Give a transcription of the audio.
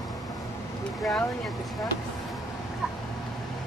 You growling at the trucks?